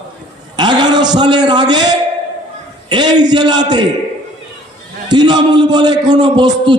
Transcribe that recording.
11 সালের আগে এই জেলাতে তৃণমূল বলে কোনো বস্তু।